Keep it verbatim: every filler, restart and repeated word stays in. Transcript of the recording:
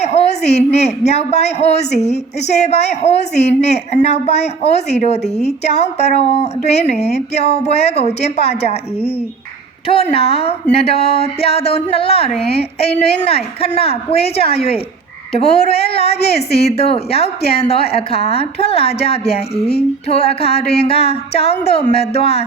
အိုးစည်နှင့်မြောက်ပိုင်းအိုးစည်အရှေ့ပိုင်းအိုးစည်နှင့်အနောက်ပိုင်းအိုးစည်တို့သည်ကျောင်းပရဝုဏ်အတွင်းတွင်ပျော်ပွဲကိုကျင်းပကြ၏။ထို့နောက်နတော်ပြာသိုနှစ်လတွင် အိမ်တွင်း၌ခဏကွေးကြ၍တပို့တွဲလပြည့်ဆီသို့ရောက်ပြန်သောအခါထွက်လာကြပြန်၏။ထိုအခါတွင်ကားကျောင်းသို့မသွား။